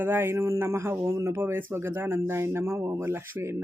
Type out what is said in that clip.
నమః. ఓం నృపవేశ్వగదానందాయ నమః. ఓం లక్ష్మీ.